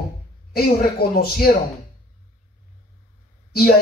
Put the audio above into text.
Ellos reconocieron. Y